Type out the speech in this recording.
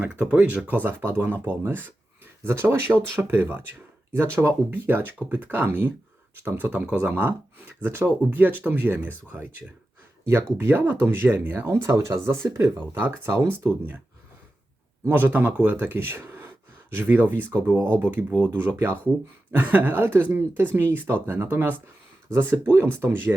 Jak to powiedzieć, że koza wpadła na pomysł, zaczęła się otrzepywać i zaczęła ubijać kopytkami, czy tam co tam koza ma, zaczęła ubijać tą ziemię, słuchajcie. I jak ubijała tą ziemię, on cały czas zasypywał, tak? Całą studnię. Może tam akurat jakieś żwirowisko było obok i było dużo piachu, ale to jest mniej istotne. Natomiast zasypując tą ziemię,